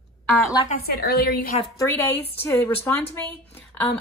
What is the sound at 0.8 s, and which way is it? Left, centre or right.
Speech, left.